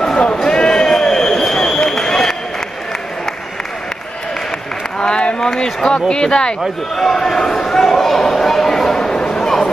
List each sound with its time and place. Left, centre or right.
0.5 s a sound: left
2.0 s run: centre
4.9 s run: left
5.5 s speech: left
7.0 s speech: centre
7.8 s speech: centre; by 9.4 s left
9.4 s a sound: centre